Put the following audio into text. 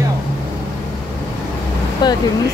เปิดถึง